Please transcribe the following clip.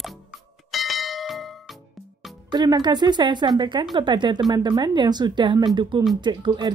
Terima kasih saya sampaikan kepada teman-teman yang sudah mendukung Cikgu R.